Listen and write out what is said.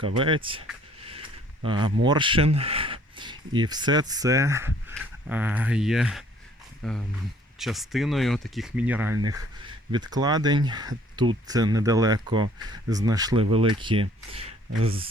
Кавець, Моршин. І все це є частиною таких мінеральних відкладень. Тут недалеко знайшли великі.